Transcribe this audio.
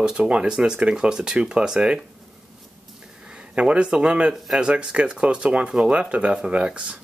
Close to 1? Isn't this getting close to 2 plus a? And what is the limit as x gets close to 1 from the left of f of x?